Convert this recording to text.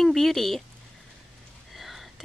Beauty.